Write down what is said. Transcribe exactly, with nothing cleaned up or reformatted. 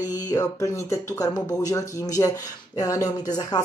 Plníte tu karmu bohužel tím, že neumíte zacházet.